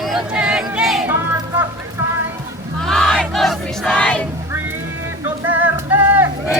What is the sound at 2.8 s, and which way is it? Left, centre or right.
Battle cry, centre.